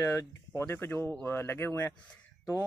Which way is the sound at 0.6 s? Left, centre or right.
Left.